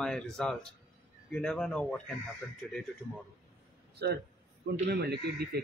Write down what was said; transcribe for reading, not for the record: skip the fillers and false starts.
My result, you never know what can happen today to tomorrow. Sir, पूण तुमी म्हणलें की.